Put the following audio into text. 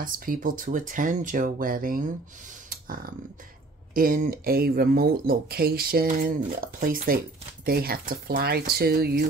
Ask people to attend your wedding in a remote location, a place they have to fly to. You